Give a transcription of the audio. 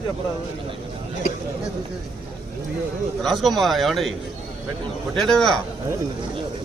రాసుకోమ్మా, ఏమండి కొట్టేటగా.